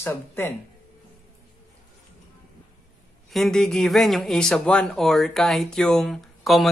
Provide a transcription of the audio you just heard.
Sub 10. Hindi given yung a sub 1 or kahit yung common